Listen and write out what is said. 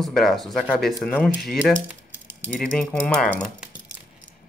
Os braços, a cabeça não gira e ele vem com uma arma.